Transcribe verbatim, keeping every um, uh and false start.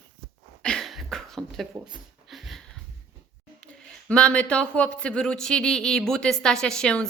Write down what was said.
Kocham te włosy. Mamy to, chłopcy wrócili i buty Stasia się.